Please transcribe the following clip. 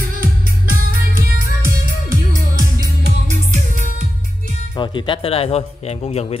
Rồi thì test tới đây thôi thì em cũng dừng video.